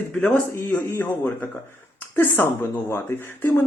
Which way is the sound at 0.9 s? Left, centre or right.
Left.